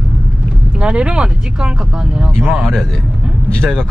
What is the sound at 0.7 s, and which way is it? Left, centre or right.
Speech, right.